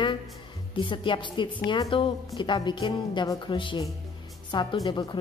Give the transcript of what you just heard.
Di setiap stitchnya tuh kita bikin double crochet, satu double.